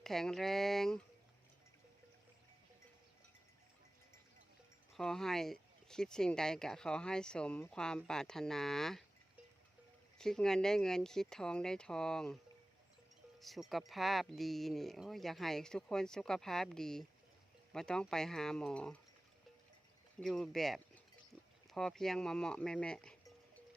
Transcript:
แข็งแรง ขอให้คิดสิ่งใดก็ขอให้สมความปรารถนา คิดเงินได้เงิน คิดทองได้ทอง สุขภาพดีนี่ โอ้ย อยากให้ทุกคนสุขภาพดี บ่ต้องไปหาหมอ อยู่แบบพอเพียงเมาะๆ แมะๆ